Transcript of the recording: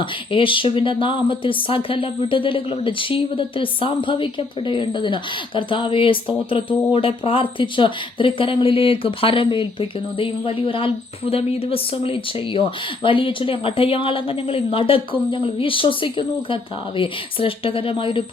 യേശുവിന്റെ നാമത്തിൽ സകല വിടുതലുകളുടെ ജീവിതത്തിൽ സംഭവിക്കപ്പെടേണ്ടതിന് കർത്താവെ സ്തോത്രത്തോടെ പ്രാർത്ഥിച്ച് തൃക്കരങ്ങളിലേക്ക് ഭരമേൽപ്പിക്കുന്നു. ദൈവം വലിയൊരു അത്ഭുതം ഈ ദിവസങ്ങളിൽ ചെയ്യും. വലിയ ചില അടയാളങ്ങൾ ഞങ്ങളിൽ നടക്കും, ഞങ്ങൾ വിശ്വസിക്കുന്നു കർത്താവെ. ശ്രേഷ്ഠകരമായൊരു